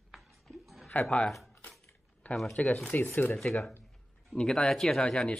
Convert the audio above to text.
害怕呀？看吧，这个是最瘦的，这个，你给大家介绍一下你。